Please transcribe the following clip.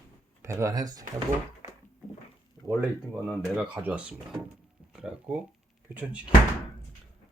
배달하고 원래 있던 거는 내가 가져왔습니다. 그래갖고 교촌치킨.